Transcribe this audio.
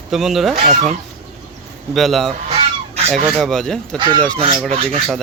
তো বন্ধুরা, এখন বেলা 11টা বাজে। তো চলে আসলাম 11টার দিকে। সাদা।